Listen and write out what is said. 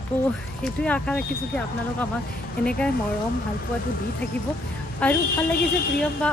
তো সেইটোৱে আশা ৰাখিছোঁ কি আপোনালোক আমাক এনেকৈ মৰম ভাল পোৱাটো দি থাকিব। আৰু ভাল লাগিছে প্ৰিয়ম বা।